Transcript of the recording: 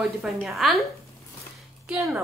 Heute bei mir an. Genau.